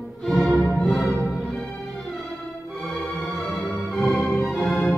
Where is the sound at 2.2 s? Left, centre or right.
Centre.